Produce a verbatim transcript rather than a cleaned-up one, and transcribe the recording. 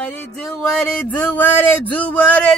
What it do, what it do, what it do, what it